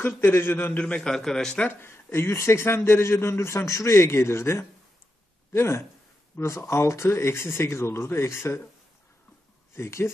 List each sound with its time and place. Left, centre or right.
0.0 s a man's voice: left; by 1.7 s centre
1.7 s speech: left
9.8 s speech: left